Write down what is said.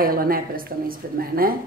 Neprestano ispred mene.